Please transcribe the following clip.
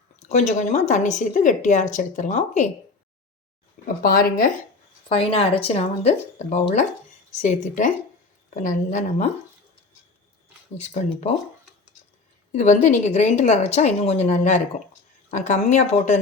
கொஞ்சம் கொஞ்சமாக தண்ணி சேர்த்து கெட்டியாக அரைச்சி எடுத்துடலாம். ஓகே, இப்போ பாருங்கள், ஃபைனாக அரைச்சி நான் வந்து இந்த பவுலில் சேர்த்துட்டேன். இப்போ நல்லா நம்ம மிக்ஸ் பண்ணிப்போம். இது வந்து நீங்கள் கிரைண்டரில் அரைச்சா இன்னும் கொஞ்சம் நல்லா இருக்கும். நான் கம்மியாக போட்டதுனால.